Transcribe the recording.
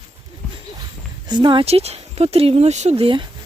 Значить, потрібно сюди.